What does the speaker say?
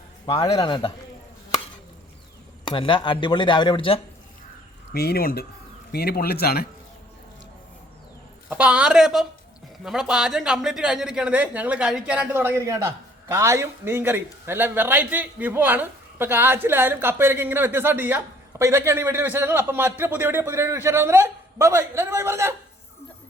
വാഴയിലാണ് കേട്ടാ. നല്ല അടിപൊളി രാവിലെ പിടിച്ച മീനുമുണ്ട്. മീൻ പൊള്ളിച്ചാണ്. അപ്പൊ 6 അപ്പം നമ്മുടെ പാചകം കംപ്ലീറ്റ് കഴിഞ്ഞിരിക്കണത്. ഞങ്ങൾ കഴിക്കാനായിട്ട് തുടങ്ങിയിരിക്കണം കേട്ടാ. കായും മീൻകറി നല്ല വെറൈറ്റി വിഭവമാണ്. ഇപ്പൊ കാച്ചിലായാലും കപ്പയിലൊക്കെ ഇങ്ങനെ വ്യത്യസ്തമായിട്ട് ചെയ്യാം. അപ്പൊ ഇതൊക്കെയാണ് ഈ വീഡിയോ വിശേഷങ്ങൾ. അപ്പൊ മറ്റു പുതിയ വീഡിയോ പുതിയ വിശേഷം. Bye bye. എല്ലാവരും ബൈ പറഞ്ഞ.